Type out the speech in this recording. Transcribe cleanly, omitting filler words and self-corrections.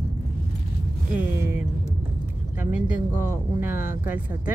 También tengo una calza térmica.